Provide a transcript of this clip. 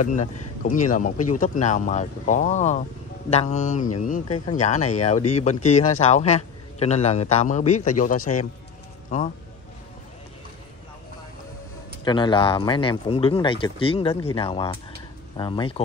Cũng như là một cái YouTube nào mà có đăng những cái khán giả này đi bên kia hay sao ha, cho nên là người ta mới biết, ta vô ta xem đó. Cho nên là mấy anh em cũng đứng đây trực chiến đến khi nào mà mấy cô.